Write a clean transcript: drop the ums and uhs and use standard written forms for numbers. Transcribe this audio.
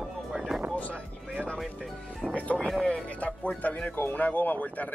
Uno guardar cosas inmediatamente. Esta puerta viene con una goma vuelta.